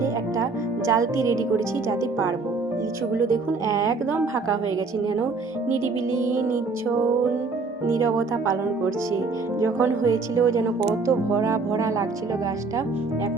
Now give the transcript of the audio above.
একটা জালতি রেডি করেছি যাতে পারবো। লিচুগুলো দেখুন একদম ফাঁকা হয়ে গেছে, যেন নিরিবিলি নির্জন নীরবতা পালন করছে। যখন হয়েছিল যেন কত ভরা ভরা লাগছিল গাছটা।